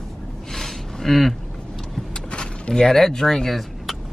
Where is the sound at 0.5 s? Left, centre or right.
Centre.